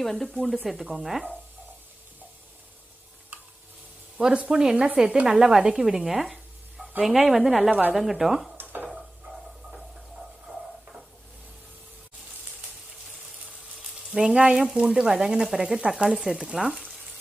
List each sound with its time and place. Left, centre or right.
0.0 s speech: centre
4.2 s speech: centre
4.8 s speech: right
5.2 s speech: centre
10.5 s a sound: right
14.1 s speech: centre
16.2 s speech: centre